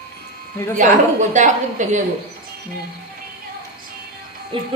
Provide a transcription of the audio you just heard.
ಯಾರಿಗೂ ಗೊತ್ತಾಗ್ತದೆ ತೆಗೆಯೋದು. ಇಷ್ಟು.